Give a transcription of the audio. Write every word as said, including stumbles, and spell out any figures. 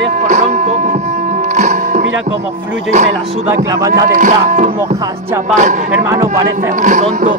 Dejo ronco. Mira cómo fluyo y me la suda clavarla detrás. Fumo hash, chaval, hermano, pareces un tonto.